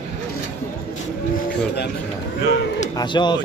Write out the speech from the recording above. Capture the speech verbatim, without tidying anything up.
Ko'rib turibsizlar. Asha.